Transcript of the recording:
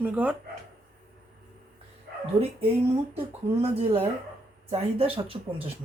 Megawatt. ধরি এই মুহূর্তে খুলনা জেলায় চাহিদা 750।